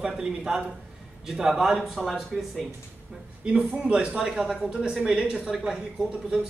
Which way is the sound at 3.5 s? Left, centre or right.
Centre.